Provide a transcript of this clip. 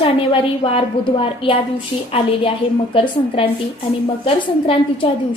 जानेवारी वार बुधवार या दिवशी आलेली आहे मकर संक्रांती आणि मकर संक्रांतीच्या दिवशी.